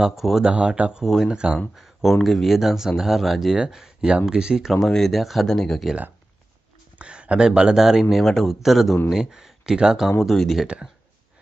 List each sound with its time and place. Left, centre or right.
0.0 s speech: centre
0.4 s speech: centre
1.0 s speech: centre
1.3 s speech: centre
1.8 s speech: centre
4.8 s speech: centre
7.0 s speech: right
10.3 s speech: centre